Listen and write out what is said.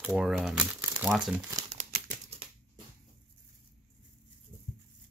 Or Watson.